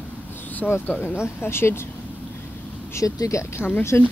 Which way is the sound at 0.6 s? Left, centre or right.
Left.